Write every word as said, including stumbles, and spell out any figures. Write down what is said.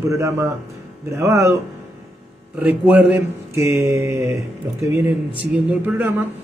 Programa grabado. Recuerden que los que vienen siguiendo el programa,